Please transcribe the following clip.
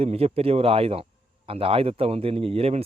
மிகப்பெரிய ஒரு ஆயுதம். அந்த ஆயுதத்தை வந்து நீங்கள் இறைவன்.